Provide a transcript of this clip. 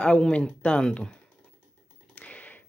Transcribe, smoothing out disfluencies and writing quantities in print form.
Aumentando.